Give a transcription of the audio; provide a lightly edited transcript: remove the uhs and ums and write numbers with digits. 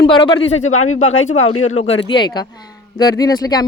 बरोबर दिसायचं. आम्ही बघायचो बावडीवर लोक गर्दी आहे का, गर्दी नसली की आम्ही.